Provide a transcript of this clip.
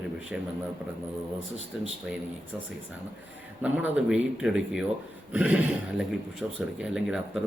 വിഷയം എന്ന് പറയുന്നത് റെസിസ്റ്റൻസ് ട്രെയിനിങ് എക്സസൈസാണ്. നമ്മളത് വെയിറ്റ് എടുക്കുകയോ അല്ലെങ്കിൽ പുഷപ്സ് എടുക്കുകയോ അല്ലെങ്കിൽ അത്തരം.